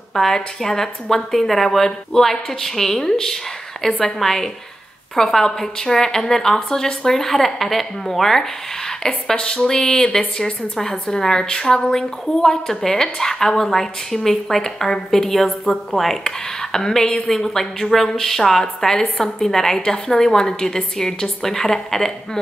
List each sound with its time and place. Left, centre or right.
0.1 s a woman's voice: centre